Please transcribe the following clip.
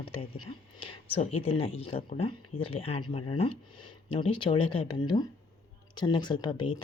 ನೋಡ್ತಾ ಇದ್ದೀರಾ. ಸೊ ಇದನ್ನು ಈಗ ಕೂಡ ಇದರಲ್ಲಿ ಆ್ಯಡ್ ಮಾಡೋಣ. ನೋಡಿ, ಚೌಳೆಕಾಯಿ ಬಂದು ಚೆನ್ನಾಗಿ ಸ್ವಲ್ಪ ಬೇಯ್ತಾ.